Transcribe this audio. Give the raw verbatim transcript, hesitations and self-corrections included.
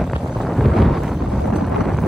(no speech)